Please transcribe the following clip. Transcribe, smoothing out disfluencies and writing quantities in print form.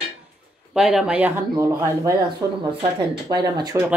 Bayrama yakın mı olur gayrı, bayram sonu mu? Zaten bayrama çocuklar.